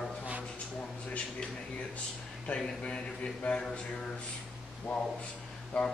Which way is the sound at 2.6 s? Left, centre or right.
Centre.